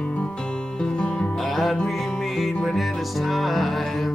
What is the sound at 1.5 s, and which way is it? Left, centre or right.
Music, centre.